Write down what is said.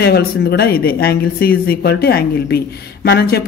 చేయవలసింది కూడా ఇదే, angle C is equal to angle B. మనం.